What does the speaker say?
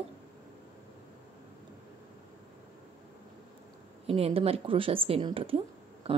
இன்னும் எந்த மாதிரி க்ரோஷாஸ் வேணுன்றதையும்.